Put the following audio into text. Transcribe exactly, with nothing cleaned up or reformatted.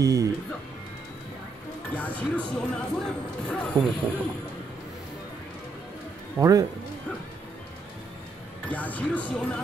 ここもこうか。あれ？